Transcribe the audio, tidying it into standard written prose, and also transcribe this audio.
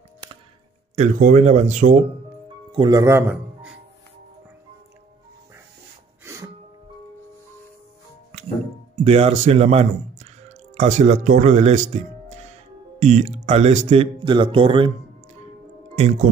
El joven avanzó con la rama de arce en la mano hacia la torre del este, y al este de la torre encontró.